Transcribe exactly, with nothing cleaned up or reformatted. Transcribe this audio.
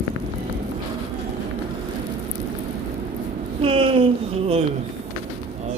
아유.